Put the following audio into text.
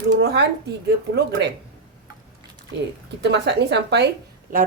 Keseluruhan 30 gram. Okey, kita masak ni sampai larut.